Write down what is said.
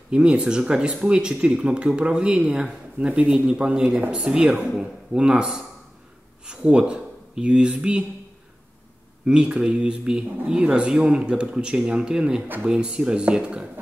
Имеется ЖК-дисплей, 4 кнопки управления на передней панели. Сверху у нас вход USB, микро USB и разъем для подключения антенны BNC розетка.